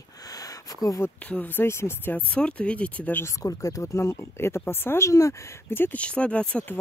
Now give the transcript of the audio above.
Вот в зависимости от сорта, видите, даже сколько это вот нам это посажено. Где-то числа 20